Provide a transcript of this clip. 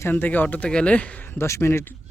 এখান থেকে অটোতে গেলে 10 মিনিট।